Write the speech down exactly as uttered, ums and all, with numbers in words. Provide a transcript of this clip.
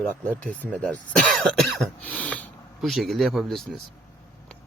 Evrakları teslim edersiniz. Bu şekilde yapabilirsiniz.